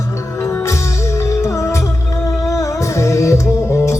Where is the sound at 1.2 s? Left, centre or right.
Left.